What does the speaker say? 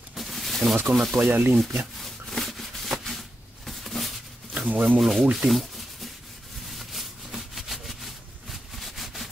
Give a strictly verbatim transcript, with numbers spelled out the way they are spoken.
Nomás con una toalla limpia removemos lo último.